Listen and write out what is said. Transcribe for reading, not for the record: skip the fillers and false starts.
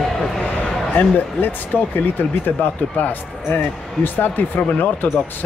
And let's talk a little bit about the past. You started from an Orthodox.